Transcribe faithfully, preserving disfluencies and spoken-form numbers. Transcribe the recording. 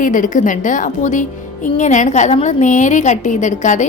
ചെയ്തെടുക്കുന്നുണ്ട്. അപ്പോൾ ഇത് ഇങ്ങനെയാണ് നമ്മൾ നേരെ കട്ട് ചെയ്തെടുക്കാതെ.